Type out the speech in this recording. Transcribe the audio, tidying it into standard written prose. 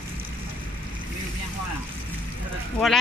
没有变化呀。我来。